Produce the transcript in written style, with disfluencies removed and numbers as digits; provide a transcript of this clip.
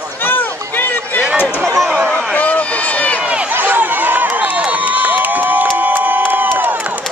Get it, get it! Come on!